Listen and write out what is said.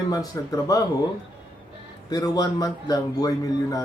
Months nagtrabaho, pero 1 month lang buhay milyonaryo.